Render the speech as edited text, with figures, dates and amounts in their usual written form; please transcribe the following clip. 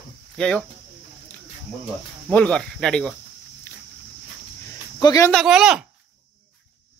यही हो मूल घर ड्याडीको। को के भन्दा गयो ल।